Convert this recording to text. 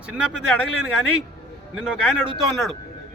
చిన్న పెద్ద అడగలేను, కానీ నిన్న ఒక ఆయన అడుగుతూ ఉన్నాడు.